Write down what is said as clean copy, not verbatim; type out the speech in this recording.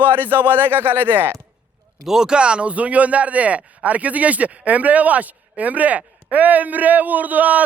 Arrizabalaga kalede. Doğukan uzun gönderdi. Herkesi geçti. Emre Yavaş. Emre. Emre vurdu.